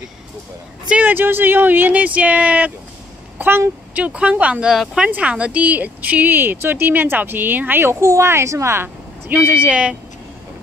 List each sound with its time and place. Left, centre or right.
0.8 s speech: centre
3.3 s speech: right
4.0 s speech: centre
9.5 s speech: centre